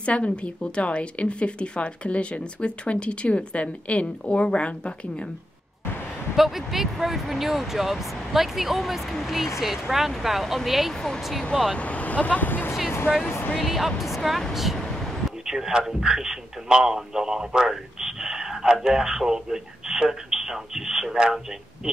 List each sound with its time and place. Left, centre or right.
0.0 s a woman's voice: left
6.3 s a man's voice: centre
11.7 s speech: left
13.1 s speech: right
13.6 s speech: centre
14.8 s vehicle: centre
15.4 s a man's voice: centre